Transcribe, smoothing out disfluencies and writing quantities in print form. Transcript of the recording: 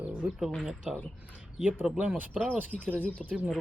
Виправлення тазу. Є проблема справа, скільки разів потрібно.